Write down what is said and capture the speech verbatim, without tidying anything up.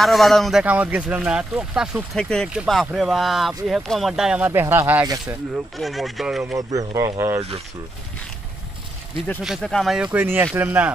আরো বাজার মধ্যে কামত গেছিলাম না, তোকটা সুখ থাকতে থাকতে বাপ রে বাপ, এ কমরটাই আমার বেহরা হয়ে গেছে। এ কমরটাই আমার বেহরা হয়ে গেছে। বিদেশ থেকে তো কামাইও করে নিয়ে আসলাম না।